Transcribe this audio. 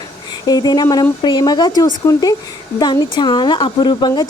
ఏదైనా మనం ప్రేమగా చూసుకుంటే దాన్ని చాలా అపురూపంగా.